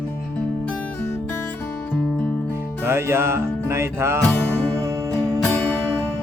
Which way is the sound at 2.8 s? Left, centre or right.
Right.